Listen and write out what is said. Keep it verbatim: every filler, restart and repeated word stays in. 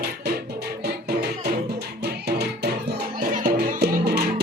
(no speech)